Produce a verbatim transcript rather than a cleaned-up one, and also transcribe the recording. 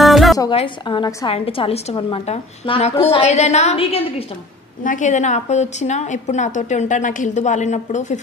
So guys, నాకు సాయి అంటే చాలా ఇష్టం అనమాట. నాకు ఏదైనా నీకెందుకు ఇష్టం? నాకు ఏదైనా ఆపద వచ్చినా ఎప్పుడు నాతోటి ఉంటారు. నాకు హెల్త్ బాగాలేనప్పుడు.